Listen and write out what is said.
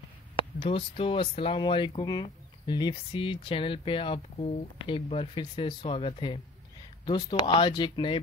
दोस्तों अस्सलाम वालेकुम, लिप्सी चैनल पे आपको एक बार फिर से स्वागत है। दोस्तों आज एक नए